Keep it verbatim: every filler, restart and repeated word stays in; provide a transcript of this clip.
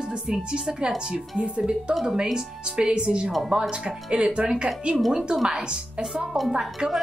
Do Cientista Criativo e receber todo mês experiências de robótica, eletrônica e muito mais. É só apontar a câmera.